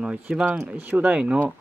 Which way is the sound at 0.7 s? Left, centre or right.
Right.